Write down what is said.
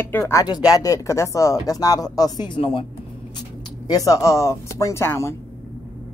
I just got that because that's not a seasonal one. It's a springtime one.